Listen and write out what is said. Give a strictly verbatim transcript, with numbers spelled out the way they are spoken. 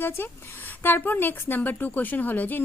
আছে? তারপর next number two question হলো যে।